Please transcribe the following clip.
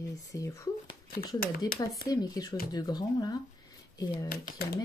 C'est fou, quelque chose à dépasser, mais quelque chose de grand là, et qui amène.